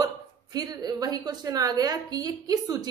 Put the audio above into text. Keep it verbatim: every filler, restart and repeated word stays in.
फिर वही क्वेश्चन आ गया कि ये किस सूची।